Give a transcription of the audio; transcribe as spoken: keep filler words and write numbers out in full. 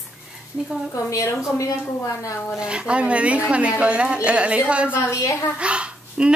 Nico. Comieron comida cubana ahora. Ay, me dijo Nicolás, le dijo ropa vieja. No.